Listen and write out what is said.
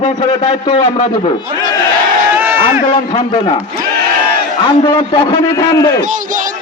পৌঁছানোর দায়িত্ব আমরা দেব। আন্দোলন থামবে না, আন্দোলন তখনই থামবে।